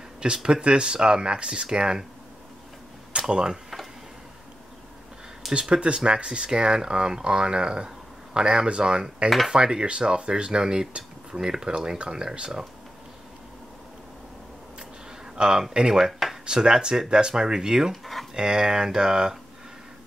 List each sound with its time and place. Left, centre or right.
0.2 s speech: right
3.3 s speech: right
5.5 s speech: right
15.3 s speech: right
16.1 s a sound: centre
16.4 s speech: right